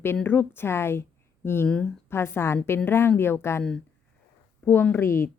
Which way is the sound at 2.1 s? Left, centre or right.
Left.